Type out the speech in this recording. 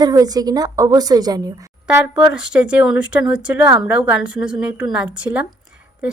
হয়েছে কিনা অবশ্যই জানিও। তারপর স্টেজে অনুষ্ঠান হচ্ছিলো, আমরাও গান শুনে শুনে একটু নাচছিলাম। তো।